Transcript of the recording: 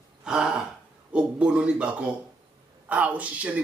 Ah, ó gbóná nígbà kan. Ah, ó ṣiṣẹ́.